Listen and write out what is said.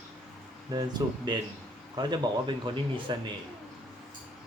เนินศุกร์เด่นเขาจะบอกว่าเป็นคนที่มีเสน่ห์